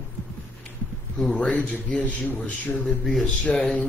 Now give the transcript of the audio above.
Who rage against you will surely be ashamed.